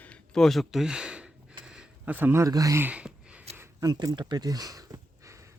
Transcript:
पाहू शकतोय, असा मार्ग आहे अंतिम टप्प्यातील.